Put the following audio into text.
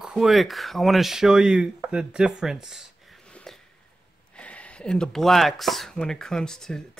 Quick, I want to show you the difference in the blacks when it comes to